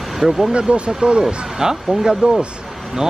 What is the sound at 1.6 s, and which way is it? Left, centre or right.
Speech, centre.